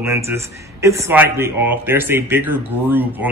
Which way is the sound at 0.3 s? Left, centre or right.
Centre.